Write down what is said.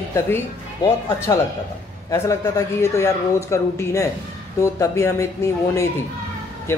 तभी बहुत अच्छा लगता था, ऐसा लगता था कि ये तो यार रोज़ का रूटीन है। तो तभी हमें इतनी वो नहीं थी कि।